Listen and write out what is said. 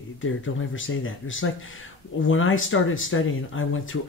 Don't ever say that. It's like when I started studying, I went through